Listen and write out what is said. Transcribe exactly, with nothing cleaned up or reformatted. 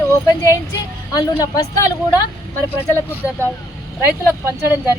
Open చేయించి అందులో ఉన్న బస్తాలు కూడా మరి ప్రజలకు, రైతులకు పంచడం జరిగింది.